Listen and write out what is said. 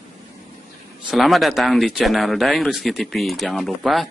Selamat datang di channel Daeng Rizky TV. Jangan lupa